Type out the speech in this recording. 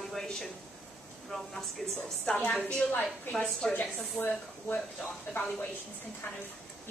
Evaluation, rather than asking sort of standard. Yeah, I feel like previous questions. Projects I've worked on, evaluations can kind of